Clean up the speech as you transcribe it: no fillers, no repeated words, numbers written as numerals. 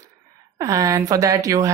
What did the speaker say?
And for that you